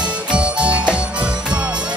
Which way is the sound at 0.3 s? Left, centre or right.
Centre.